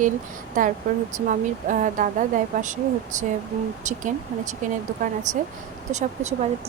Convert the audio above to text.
তারপর হচ্ছে মামির দাদা দেয় পাশে হচ্ছে চিকেন, মানে চিকেনের দোকান আছে। তো সব কিছু বাজার।